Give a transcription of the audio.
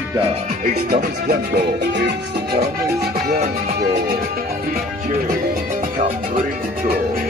Está mezclando, está mezclando DJ Cabrito.